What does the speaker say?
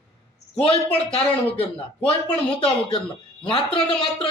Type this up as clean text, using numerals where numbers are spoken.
કોઈ પણ કારણ વગરના, કોઈ પણ મુદ્દા વગરના, માત્ર ને માત્ર.